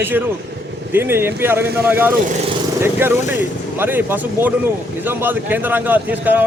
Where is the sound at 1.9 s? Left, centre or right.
Centre.